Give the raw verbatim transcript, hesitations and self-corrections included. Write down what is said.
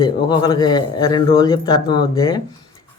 ఒక్కొక్కరికి రెండు రోజులు చెప్తే అర్థం అవుద్ది.